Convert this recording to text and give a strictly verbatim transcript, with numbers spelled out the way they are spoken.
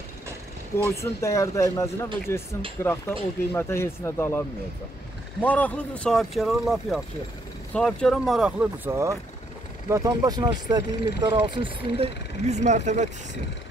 Qoysun dəyər dəyməzinə və getsin qıraqda o qiymətə heç nə də alamayacaq. Maraqlıdır sahibkara, lap yaxşı. Sahibkara maraqlıdırsa, vətəndaşla istədiyi miqdar alsın, üstündə yüz mərtəbə tiksin.